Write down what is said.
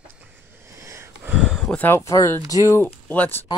Without further ado, let's